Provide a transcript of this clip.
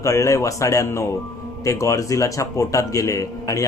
कळलंय वसाड्यांनो, ते गॉडझिलाच्या पोटात गेले आणि.